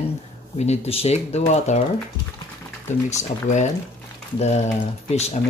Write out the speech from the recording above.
We need to shake the water to mix up well the fish.